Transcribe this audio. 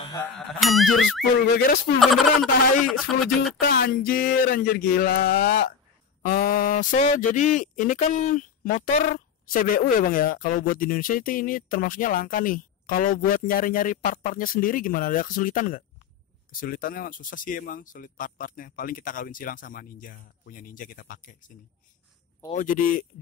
Anjir 10, gue kira 10 beneran tai, 10 juta anjir, anjir gila. So jadi ini kan motor CBU ya Bang ya. Kalau buat di Indonesia itu ini termasuknya langka nih. Kalau buat nyari-nyari part-partnya sendiri gimana? Ada kesulitan nggak? Kesulitannya susah sih emang, sulit part-partnya. Paling kita kawin silang sama Ninja, punya Ninja kita pakai sini. Oh, jadi.